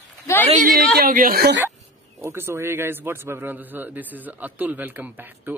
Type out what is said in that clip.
अरे ये क्या हो गया? Okay, so hey guys, what's up everyone, this is Atul, welcome back to